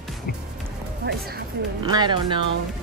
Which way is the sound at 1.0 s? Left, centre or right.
Right.